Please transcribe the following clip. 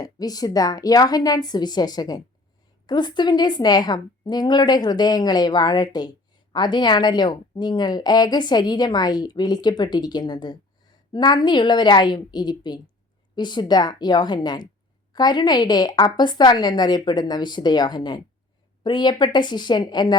വിശുദ്ധ യോഹന്നാൻ സുവിശേഷകൻ. ക്രിസ്തുവിന്റെ സ്നേഹം നിങ്ങളുടെ ഹൃദയങ്ങളെ വാഴട്ടെ. അതിനാണല്ലോ നിങ്ങൾ ഏകശരീരമായി വിളിക്കപ്പെട്ടിരിക്കുന്നത്. നന്ദിയുള്ളവരായും ഇരിപ്പിൻ. വിശുദ്ധ യോഹന്നാൻ. കരുണയുടെ അപ്പസ്തോലൻ എന്നറിയപ്പെടുന്ന വിശുദ്ധ യോഹന്നാൻ. പ്രിയപ്പെട്ട ശിഷ്യൻ.